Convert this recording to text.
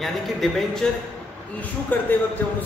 यानी कि debenture issue करते वक्त जब हम